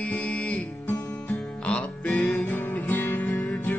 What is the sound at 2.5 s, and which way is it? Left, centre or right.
Music, left.